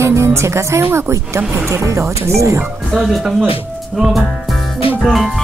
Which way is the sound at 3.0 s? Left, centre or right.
Centre.